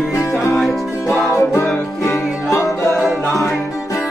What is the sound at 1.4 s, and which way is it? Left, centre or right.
Music, left.